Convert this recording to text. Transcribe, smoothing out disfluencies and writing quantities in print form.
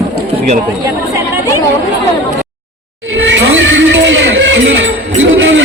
తిరుగుతూ ఉండాలి.